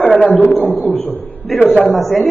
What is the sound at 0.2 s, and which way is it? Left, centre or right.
Speech, left.